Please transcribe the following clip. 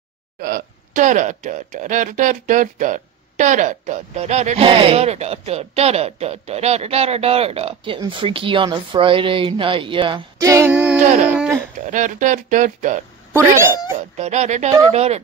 Hey. Getting freaky on a Friday night, yeah. Ding.